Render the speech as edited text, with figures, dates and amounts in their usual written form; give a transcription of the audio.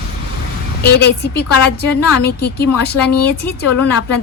এই রেসিপি করার জন্য আমি কি কি মশলা নিয়েছি চলুন আপনাদের।